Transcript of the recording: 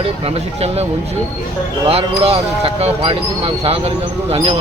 క్రమశిక్షణలో ఉంచి వారు కూడా అది చక్కగా పాటించి మాకు సహకరించినందుకు ధన్యవాదాలు.